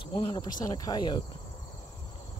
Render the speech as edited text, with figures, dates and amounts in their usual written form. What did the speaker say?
100% a coyote.